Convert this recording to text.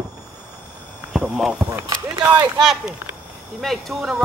Shut your mouth up. This always happens. He make two in a row.